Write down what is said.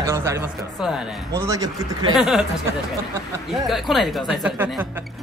可能性ありますから。そうだね。物だけ送ってくれ。確かに確かに。一回来ないでくださいって言われてね。